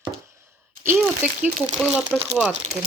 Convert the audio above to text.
І отакі купила прихватки.